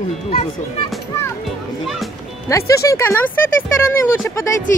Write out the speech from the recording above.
Настюшенька, нам с этой стороны лучше подойти.